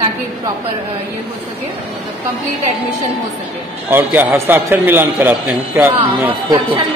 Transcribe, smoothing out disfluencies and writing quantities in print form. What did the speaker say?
ताकि प्रॉपर ये हो सके, मतलब कंप्लीट एडमिशन हो सके। और क्या हस्ताक्षर मिलान कराते हैं क्या? हाँ, फोटो?